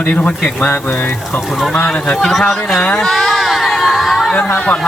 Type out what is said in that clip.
วันนี้ทุกคนเก่งมากเลย ขอบคุณมากๆนะครับ กินข้าวด้วยนะ เดินทางปลอดภัย.